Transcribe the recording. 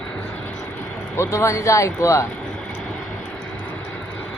ও তো পানি যায় কোয়া।